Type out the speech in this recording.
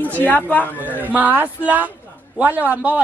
Nchi hapa mahasla wale ambao.